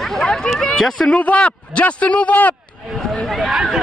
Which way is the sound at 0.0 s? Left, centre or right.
Centre.